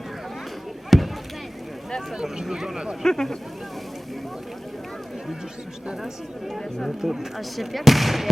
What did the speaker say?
Widzisz coś teraz? No to Aż się.